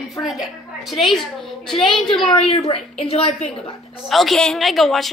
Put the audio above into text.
For the day. Today and tomorrow your break until I think about this. Okay, I'm gonna go watch.